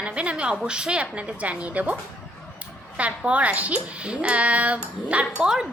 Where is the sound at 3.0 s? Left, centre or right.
Right.